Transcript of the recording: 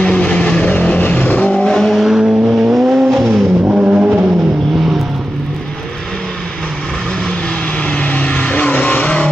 (no speech)